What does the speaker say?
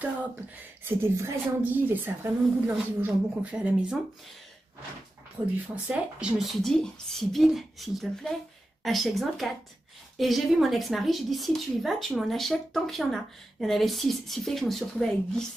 top, c'est des vraies endives et ça a vraiment le goût de l'endive au jambon qu'on fait à la maison. Produit français. Je me suis dit, Sybille, s'il te plaît, achète-en 4. Et j'ai vu mon ex-mari, j'ai dit, si tu y vas, tu m'en achètes tant qu'il y en a. Il y en avait 6, ce qui fait que je me suis retrouvée avec 10.